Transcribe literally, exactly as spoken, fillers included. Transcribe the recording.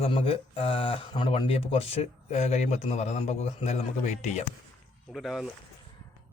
നമുക്ക് ആ, നമ്മുടെ വണ്ടി ഇപ്പോൾ കുറച്ച് ആ, കഴിയുമ്പോൾ എത്തുന്ന പറഞ്ഞാൽ നമുക്ക് എന്തായാലും നമുക്ക് വെയിറ്റ് ചെയ്യാം. ഇവിടെ.